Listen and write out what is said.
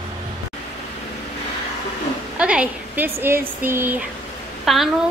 Okay, this is the final